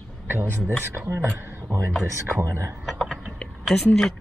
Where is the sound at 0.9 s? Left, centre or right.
Right.